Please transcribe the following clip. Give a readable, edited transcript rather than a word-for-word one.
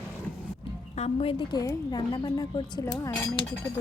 আম্মু এদিকে রান্না বান্না করছিল আর আমি এদিকে।